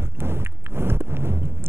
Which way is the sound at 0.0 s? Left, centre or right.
Right.